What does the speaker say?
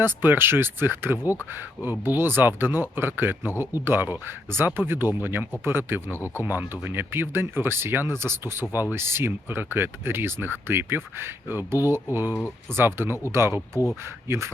Час першої з цих тривог було завдано ракетного удару. За повідомленням оперативного командування «Південь», росіяни застосували 7 ракет різних типів. Було завдано удару по